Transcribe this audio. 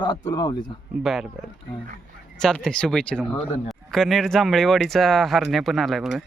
अतुल माऊलीचा. बर बर, चालतंय, शुभेच्छा तुम्हाला. हो, धन्यवाद. कनेर जांभळेवाडीचा हरण्या पण आलाय बघा.